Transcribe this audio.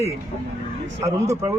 ఆ రెండు.